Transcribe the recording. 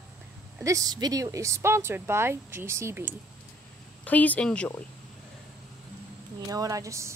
This video is sponsored by GCB. Please enjoy. You know what I just